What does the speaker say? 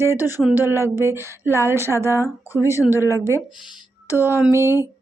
যেহেতু সুন্দর লাগবে, লাল সাদা খুবই সুন্দর লাগবে। তো আমি।